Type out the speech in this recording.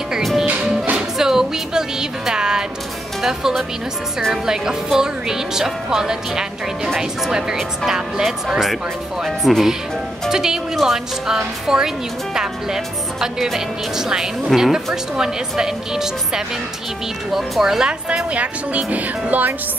13. So we believe that the Filipinos deserve like a full range of quality Android devices, whether it's tablets or smartphones. Today we launched four new tablets under the Engage line, and the first one is the Engage 7 TV Dual Core. Last time we actually launched